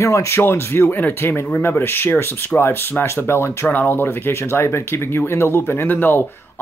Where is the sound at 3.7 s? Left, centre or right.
Left.